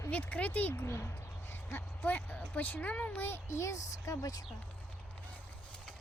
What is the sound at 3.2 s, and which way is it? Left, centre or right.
A child's voice, left.